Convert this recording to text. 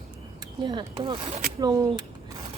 เนี่ยค่ะก็ลง